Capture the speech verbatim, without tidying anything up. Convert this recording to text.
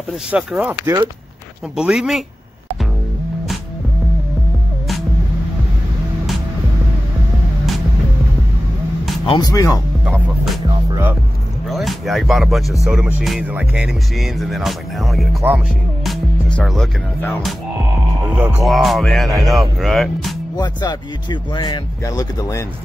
This sucker off, dude. Believe me? Home sweet home. Off a freaking OfferUp. Really? Yeah, I bought a bunch of soda machines and like candy machines, and then I was like, man, I want to get a claw machine. So I started looking and I found one. The claw, man, I know, right? What's up, YouTube land? You gotta look at the lens.